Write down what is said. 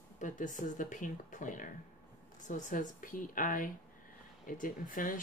But this is the pink planner. So it says PI. It didn't finish.